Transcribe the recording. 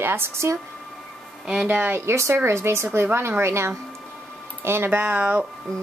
Asks you, and your server is basically running right now. In about